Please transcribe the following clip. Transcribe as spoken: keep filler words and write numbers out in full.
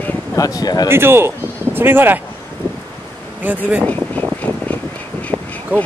他起来了。玉珠，这边快来，你看这边。